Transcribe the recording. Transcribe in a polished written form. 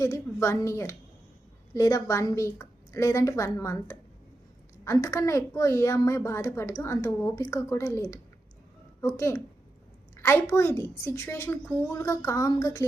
ఇది 1 ఇయర్ లేదా 1 వీక్ లేదంటే 1 మంత్. అంతకన్నా ఎక్కువ ఏ అమ్మాయి బాధపడదు, అంత ఓపిక కూడా లేదు. ఓకే, అయిపోయింది సిచ్యువేషన్. కూల్గా కామ్గా క్లియర్.